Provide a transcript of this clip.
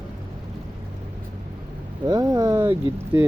Aa, gitti.